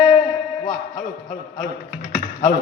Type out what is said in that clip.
वा, हळू, हळू, हळू, हळू।